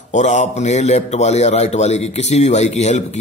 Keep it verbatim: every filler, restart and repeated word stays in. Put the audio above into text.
और आपने लेफ्ट वाले या राइट वाले की किसी भी भाई की हेल्प की।